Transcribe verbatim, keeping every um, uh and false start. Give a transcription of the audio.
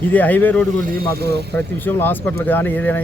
ఇది highway road గురించి మాకు ప్రతి విషయంలో హాస్పిటల్ కానీ ఏదైనా.